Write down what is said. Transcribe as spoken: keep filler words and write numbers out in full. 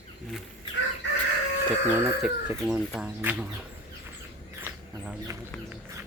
Check muna, check, check muna tayo ng mga alaga natin, guys.